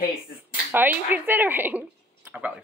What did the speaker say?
Are you considering? I've got like.